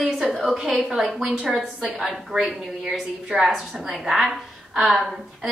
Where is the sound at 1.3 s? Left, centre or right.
Right.